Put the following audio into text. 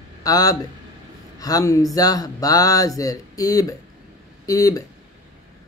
আব, হামজা বা জের ইব, ইব।